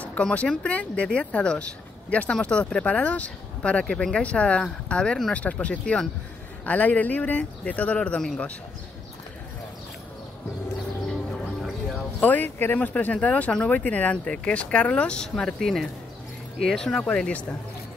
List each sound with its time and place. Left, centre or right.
0.0 s speech: centre
12.2 s speech: left